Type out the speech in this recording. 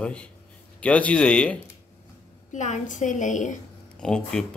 भाई क्या चीज़ है ये? प्लांट से है ये। ओके।